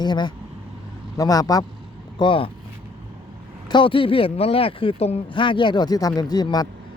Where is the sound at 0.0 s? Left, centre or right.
Centre.